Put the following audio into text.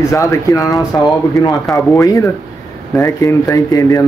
Aqui na nossa obra que não acabou ainda, né? Quem não tá entendendo.